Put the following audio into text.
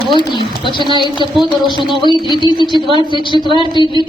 Сьогодні починається подорож у новий 2024.